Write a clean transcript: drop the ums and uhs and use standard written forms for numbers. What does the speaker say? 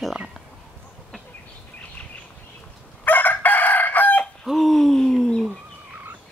A lot. Oh.